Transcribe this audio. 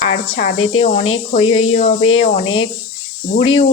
আর ছাদেতে অনেক হই হই হবে, অনেক ঘুড়ি।